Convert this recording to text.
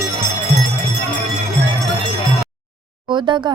ಹೋದಾಗ.